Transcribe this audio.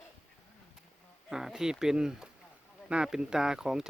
ที่เป็น หน้าเป็นตาของ